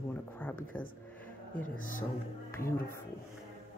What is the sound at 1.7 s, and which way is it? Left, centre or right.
Speech, left.